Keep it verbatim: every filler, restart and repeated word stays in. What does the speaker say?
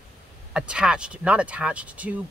attached, not attached to,